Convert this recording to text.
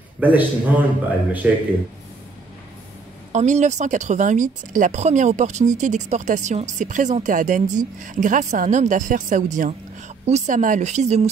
بلش من هون بقى المشاكل. En 1988, la première opportunité d'exportation s'est présentée à Dendi grâce à un homme d'affaires saoudien. Oussama, le fils de